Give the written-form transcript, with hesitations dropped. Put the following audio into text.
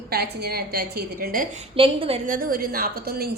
Patch ഞാൻ attach ചെയ്തിട്ടുണ്ട്. Length വരുന്നത് ഒരു 41 ഇഞ്ച്.